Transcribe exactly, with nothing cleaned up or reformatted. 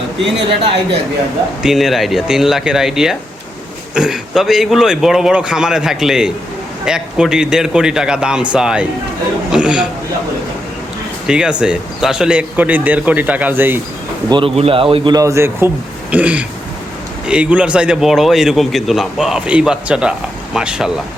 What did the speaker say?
তিনের একটা আইডিয়া দেওয়া যায়। তিনের আইডিয়া, তিন লাখের আইডিয়া। তবে এইগুলোই বড় বড় খামারে থাকলে এক কোটি দেড় কোটি টাকা দাম চাই, ঠিক আছে? তো আসলে এক কোটি দেড় কোটি টাকার যেই গরুগুলা, ওইগুলাও যে খুব এইগুলার চাইতে বড় এরকম কিন্তু না। বাপ, এই বাচ্চাটা মার্শাল্লাহ।